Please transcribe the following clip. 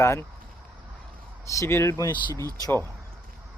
11분 12초.